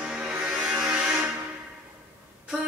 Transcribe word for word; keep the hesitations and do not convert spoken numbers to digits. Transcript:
På.